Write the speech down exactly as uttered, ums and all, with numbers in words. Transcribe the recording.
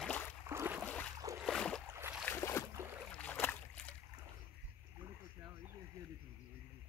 (no speech)